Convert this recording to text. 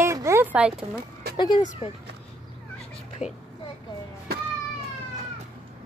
They fight too much. Look at this pretty. She's pretty.